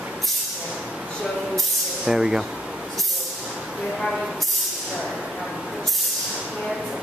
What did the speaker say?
There we go.